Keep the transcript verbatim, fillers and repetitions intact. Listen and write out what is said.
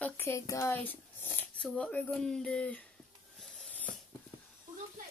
Okay guys, so what we're gonna do, We're gonna play.